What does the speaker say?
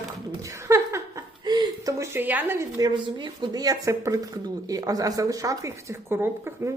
Тому що я навіть не розумію, куди я це приткну. А залишати їх в цих коробках, ну,